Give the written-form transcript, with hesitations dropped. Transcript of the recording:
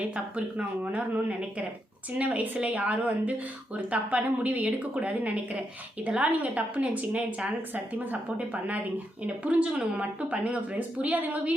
தப்பு இருக்குன்னு அவங்க உணரணும்னு நினைக்கிறேன். சின்ன வயசில் யாரும் வந்து ஒரு தப்பான முடிவு எடுக்கக்கூடாதுன்னு நினைக்கிறேன். இதெல்லாம் நீங்கள் தப்புன்னு நினச்சிங்கன்னா என் சேனலுக்கு சத்தியமாக சப்போர்ட்டே பண்ணாதீங்க. என்னை புரிஞ்சுக்கணுங்க மட்டும் பண்ணுங்கள் ஃப்ரெண்ட்ஸ். புரியாதவங்க.